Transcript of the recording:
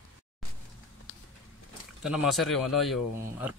Ito na mga sir yung ano, yung.